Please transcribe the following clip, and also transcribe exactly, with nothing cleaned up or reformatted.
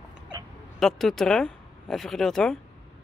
Dat toeteren. Even geduld hoor.